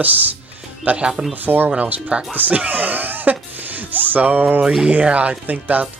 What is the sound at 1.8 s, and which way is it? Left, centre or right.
Speech, right.